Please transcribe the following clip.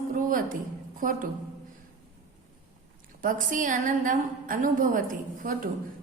કુર્વતિ, ખોટું. પક્ષી આનંદમ અનુભવતી, ખોટું.